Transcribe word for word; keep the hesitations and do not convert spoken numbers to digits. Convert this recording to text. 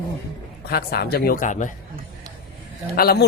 ภาคสามจะมีโอกาสไหม อ่ะละมุ